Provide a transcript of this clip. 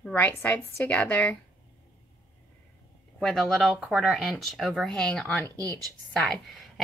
Right sides together with a little 1/4 inch overhang on each side.